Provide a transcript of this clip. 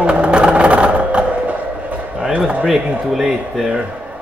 I was braking too late there.